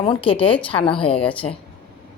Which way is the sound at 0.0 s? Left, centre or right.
Centre.